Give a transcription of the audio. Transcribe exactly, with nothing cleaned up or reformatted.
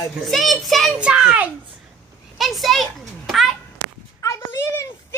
Say it ten times. And say, I, I believe in.